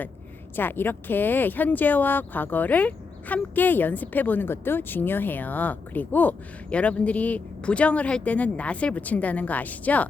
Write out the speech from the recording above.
자, 이렇게 현재와 과거를 함께 연습해 보는 것도 중요해요. 그리고 여러분들이 부정을 할 때는 not을 붙인다는 거 아시죠?